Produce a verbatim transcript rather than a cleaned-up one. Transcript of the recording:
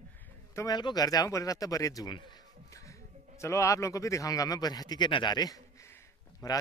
तो मैं को घर जाऊँ बोले रहा था बरे जून। चलो आप लोगों को भी दिखाऊंगा मैं बरियाती के नज़ारे।